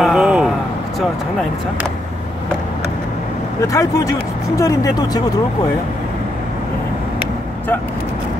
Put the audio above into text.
그쵸, 장난 아니네 차. 타이푼 지금 품절인데 또 재고 들어올 거예요. 자.